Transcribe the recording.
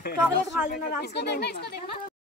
Chocolate खा लेना रास्ते में। इसको देखना, इसको देखना।